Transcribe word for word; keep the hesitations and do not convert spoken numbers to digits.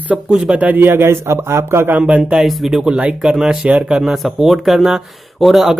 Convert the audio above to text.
सब कुछ बता दिया गाइस। अब आपका काम बनता है इस वीडियो को लाइक करना, शेयर करना, सपोर्ट करना और अगर।